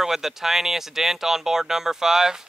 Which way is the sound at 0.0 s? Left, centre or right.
Centre.